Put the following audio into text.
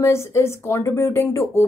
Is contributing to